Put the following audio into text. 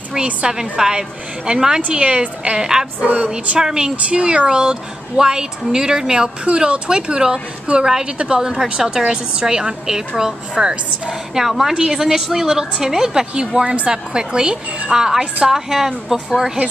375. And Monty is an absolutely charming 2-year-old white neutered male poodle, toy poodle, who arrived at the Baldwin Park shelter as a stray on April 1st. Now, Monty is initially a little timid, but he warms up quickly. I saw him before his